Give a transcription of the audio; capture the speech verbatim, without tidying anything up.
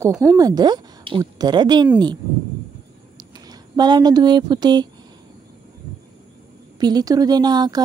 කොහොමද උත්තර දෙන්නේ? බලන්න දුවේ පුතේ, පිළිතුරු දෙන ආකාරය.